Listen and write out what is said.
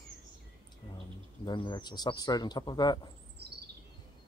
And then the actual substrate on top of that.